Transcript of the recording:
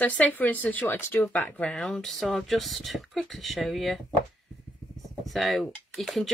So say for instance you wanted to do a background, so I'll just quickly show you. So you can